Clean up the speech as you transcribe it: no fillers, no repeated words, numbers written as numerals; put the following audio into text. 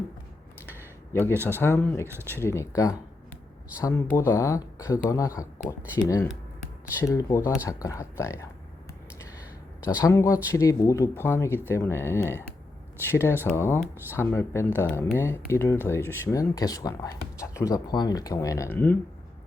여기서 3, 여기서 7이니까 3보다 크거나 같고 t는 7보다 작거나 같다예요. 자, 3과 7이 모두 포함이기 때문에 7에서 3을 뺀 다음에 1을 더해 주시면 개수가 나와요. 자, 둘 다 포함일 경우에는.